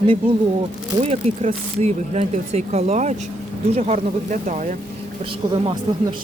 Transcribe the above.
Не було. Ой, який красивий. Гляньте, оцей калач. Дуже гарно виглядає. Вершкове масло.